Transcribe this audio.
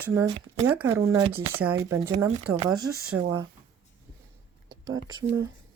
Zobaczmy, jaka runa dzisiaj będzie nam towarzyszyła. Zobaczmy.